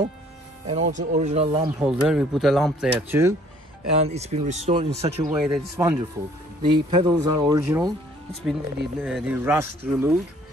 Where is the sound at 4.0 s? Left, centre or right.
Right.